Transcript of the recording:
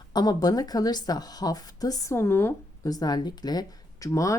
Ama bana kalırsa hafta sonu özellikle cuma